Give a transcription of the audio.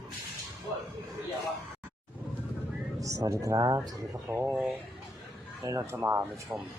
สวัสดีครับ สวัสดีครับผม วันนี้เราจะมาชม